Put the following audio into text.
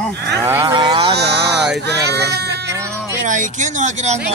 Ah, no, ahí tiene razón. Pero ahí, ¿quién no va a querer andar?